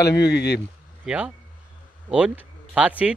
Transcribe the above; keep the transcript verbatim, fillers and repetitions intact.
Alle Mühe gegeben. Ja. Und? Fazit?